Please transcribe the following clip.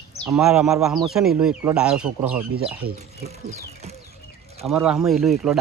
અમાર વાહમાં છે ને એલો એકલો ડાયો છોકરો હોય બીજા હે. અમાર વાહમાં એલો એકલો.